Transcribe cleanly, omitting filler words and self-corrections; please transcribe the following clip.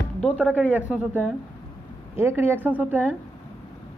दो तरह के रिएक्शंस होते हैं। एक रिएक्शंस होते हैं।